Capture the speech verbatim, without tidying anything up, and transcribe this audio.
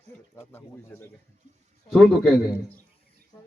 શું દુખે છે?